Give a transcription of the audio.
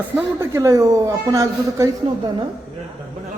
कसला मोठं केलं हो आपण आज तर काहीच नव्हता ना.